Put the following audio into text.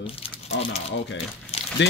Oh no, okay. Then